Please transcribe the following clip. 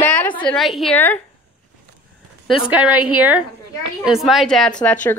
Madison, right here. This guy right here is my dad, so that's your